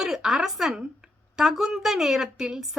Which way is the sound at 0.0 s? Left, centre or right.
Centre.